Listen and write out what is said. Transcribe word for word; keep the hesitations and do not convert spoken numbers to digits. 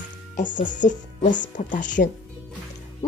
Excessive waste production.